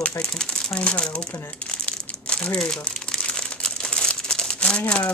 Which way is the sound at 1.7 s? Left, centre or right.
Centre.